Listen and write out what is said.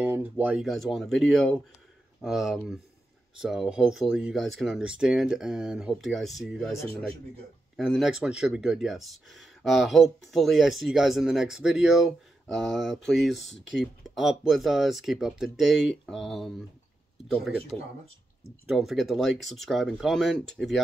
Why you guys want a video. So hopefully you guys can understand, and hope you guys see you guys in the next. Should be good. And the next one should be good, yes. Hopefully I see you guys in the next video. Please keep up with us, keep up to date. Don't forget to like, subscribe, and comment. If you